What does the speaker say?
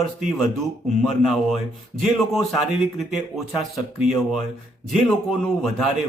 વર્ષથી વધુ ઉંમરના હોય, જે લોકો શારીરિક રીતે ઓછા સક્રિય હોય, જે લોકોનું વધારે